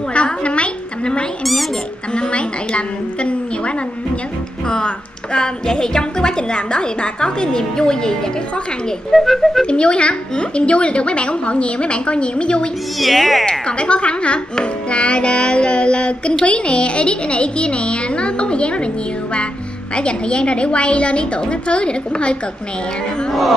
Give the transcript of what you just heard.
Không, năm mấy, tầm năm mấy em nhớ vậy, tầm năm mấy, tại làm kênh nhiều quá nên không nhớ. Vậy thì trong cái quá trình làm đó thì bà có cái niềm vui gì và cái khó khăn gì? Niềm vui hả? Ừ. Niềm vui là được mấy bạn ủng hộ nhiều, mấy bạn coi nhiều mới vui. Yeah. Còn cái khó khăn hả? Ừ. Là kinh phí nè, edit này kia nè, nó tốn thời gian rất là nhiều và phải dành thời gian ra để quay lên ý tưởng các thứ thì nó cũng hơi cực nè. Đó.